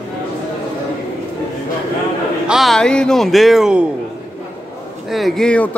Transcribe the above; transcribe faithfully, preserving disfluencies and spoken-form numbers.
Aí não deu. Neguinho tá.